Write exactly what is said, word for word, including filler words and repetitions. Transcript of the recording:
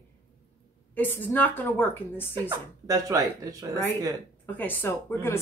This is not gonna work in this season. That's right. That's right. Right? That's good. Okay, so we're gonna